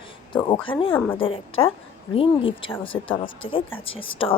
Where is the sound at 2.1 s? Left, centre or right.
Left.